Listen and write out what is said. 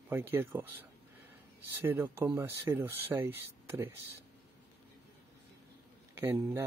Cualquier cosa. 0,063. Que nada.